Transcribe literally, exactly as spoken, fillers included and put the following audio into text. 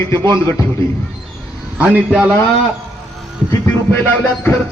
ते बोंदग ठेवली आणि त्याला किती रुपये लावल्यात खर्च?